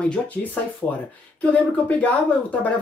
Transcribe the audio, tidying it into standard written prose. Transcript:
Idiotice, sai fora. Que eu lembro que eu pegava, eu trabalhava.